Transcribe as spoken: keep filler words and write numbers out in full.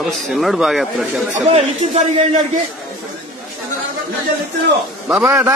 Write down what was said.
చిన్నోడు బాగా ఎత్తున్నాడు. బాబా.